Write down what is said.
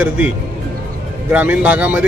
गर्दी ग्रामीण भागामध्ये.